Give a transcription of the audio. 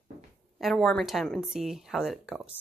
at a warmer temp and see how that goes.